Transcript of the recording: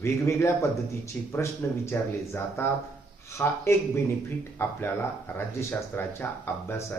वेगवेगळ्या पद्धतीचे प्रश्न विचारले जातात. हा एक बेनिफिट आपल्याला राज्यशास्त्राच्या अभ्यासा.